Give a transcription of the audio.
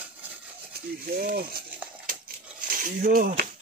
Iho. Iho.